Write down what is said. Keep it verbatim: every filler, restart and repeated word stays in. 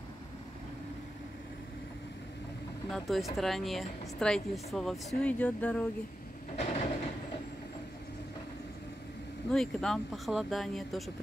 На той стороне строительство вовсю идет дороги. Ну и к нам похолодание тоже.